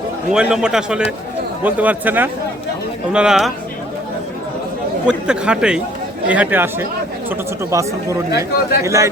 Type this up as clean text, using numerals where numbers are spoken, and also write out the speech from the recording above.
Mobile নম্বরটা আসলে বলতে পারছে না। ওনারা প্রত্যেক হাটেই এই হাটে আসে ছোট ছোট বাছুর গরু নিয়ে। এই লাইন।